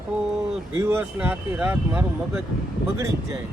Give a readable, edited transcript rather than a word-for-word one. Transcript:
આખો દિવસ ને આખી રાત મારું મગજ બગડી જ જાય.